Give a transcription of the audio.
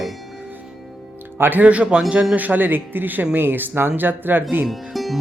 1855 সালের 31শে মে স্নানযাত্রার দিন।